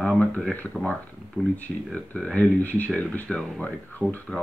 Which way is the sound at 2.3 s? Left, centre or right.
Left.